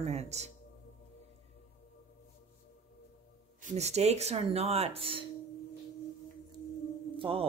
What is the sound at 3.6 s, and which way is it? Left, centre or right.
Speech, right.